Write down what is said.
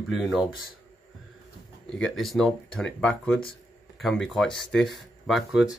Blue knobs. You get this knob, turn it backwards. It can be quite stiff backwards.